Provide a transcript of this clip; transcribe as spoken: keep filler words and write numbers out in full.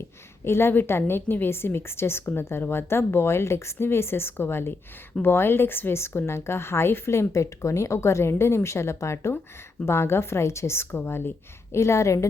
ఇలా వీటన్నిటిని వేసి మిక్స్ చేసుకున్న తర్వాత బాయిల్డ్ ఎగ్స్ని వేసేసుకోవాలి. బాయిల్డ్ ఎగ్స్ వేసుకున్నాక హై ఫ్లేమ్ పెట్టుకొని ఒక రెండు నిమిషాల పాటు బాగా ఫ్రై చేసుకోవాలి. ఇలా రెండు.